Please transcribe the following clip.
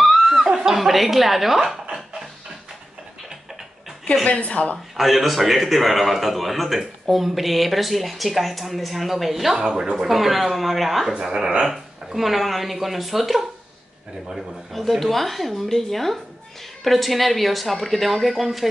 Hombre, claro. ¿Qué pensaba? Ah, yo no sabía que te iba a grabar tatuándote. Hombre, pero si las chicas están deseando verlo. Ah, bueno, bueno. ¿Cómo no lo vamos a grabar? Pues nada, nada. ¿Cómo no van a venir con nosotros? Haremos una El tatuaje, hombre, ya. Pero estoy nerviosa porque tengo que confesar.